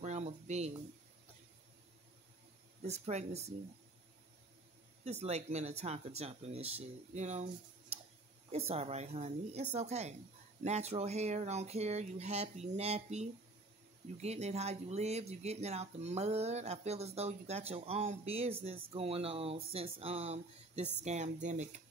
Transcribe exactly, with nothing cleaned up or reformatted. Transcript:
Realm of being. This pregnancy, this Lake Minnetonka jumping and shit, you know? It's all right, honey. It's okay. Natural hair, don't care. You happy, nappy. You getting it how you live. You getting it out the mud. I feel as though you got your own business going on since um this scamdemic.